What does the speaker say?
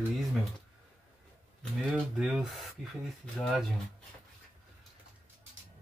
Feliz, meu. Meu Deus, que felicidade, mano.